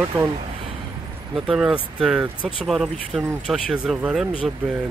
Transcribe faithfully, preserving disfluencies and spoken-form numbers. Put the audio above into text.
Balkon. Natomiast co trzeba robić w tym czasie z rowerem, żeby